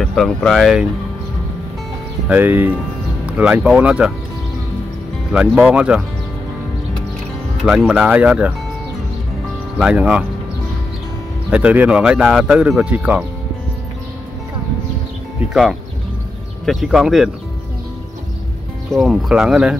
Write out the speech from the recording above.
ប្រឹងប្រែងហើយស្រឡាញ់ប្អូនអត់ចាស្រឡាញ់បងអត់ចាស្រឡាញ់ម្ដាយអត់ចាស្រឡាញ់ទាំងអស់ហើយទៅរៀនរាល់ថ្ងៃដើរទៅឬក៏ជិះកង់ជិះកង់ចេះជិះកង់ទៀតក៏មិនខ្លាំងណាស់។